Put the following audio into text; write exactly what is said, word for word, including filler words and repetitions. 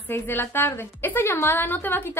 seis de la tarde. Esta llamada no te va a quitar